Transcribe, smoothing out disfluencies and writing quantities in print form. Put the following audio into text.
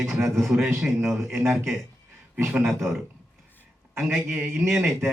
ಅಧ್ಯಕ್ಷರಾದ ಸುರೇಶ್, ಇನ್ನು NRK Vishwanath ಅವರು. ಹಂಗಾಗಿ ಇನ್ನೇನೈತೆ.